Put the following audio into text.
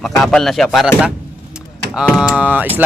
Makapal na siya para sa.